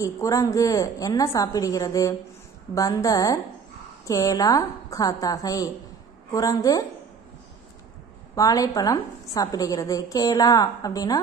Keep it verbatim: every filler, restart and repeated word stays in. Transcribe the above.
குரங்கு என்ன சாப்பிடுகிறது? பந்தர் கேலா காத்தாகை. குரங்கு வாழைப்பழம் சாப்பிடுகிறது. கேலா அப்படின்னா.